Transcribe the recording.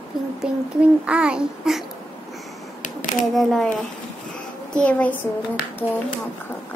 Pink, pink, pink eye. Okay, da ꯂꯣꯏꯔꯦ꯫ ꯀꯦꯕꯩꯁꯨ ꯎꯠꯂꯛꯀꯦ, ꯉꯥꯏꯈꯣꯀꯣ꯫